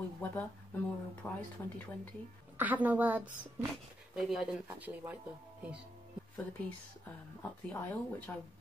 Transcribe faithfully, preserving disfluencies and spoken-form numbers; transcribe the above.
Webber Memorial Prize twenty twenty. I have no words. Maybe I didn't actually write the piece. For the piece um, Up the Aisle, which I